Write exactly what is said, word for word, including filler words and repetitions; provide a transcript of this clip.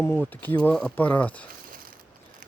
Такий апарат.